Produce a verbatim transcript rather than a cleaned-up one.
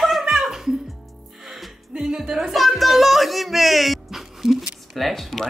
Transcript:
Deci nu te rog să Pantalonii mei! Splash.